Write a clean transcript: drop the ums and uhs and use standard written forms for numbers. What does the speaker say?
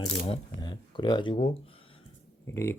하죠. 예. 그래가지고 이